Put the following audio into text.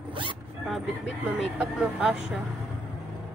Mga bit-bit mo, makeup mo, kasya.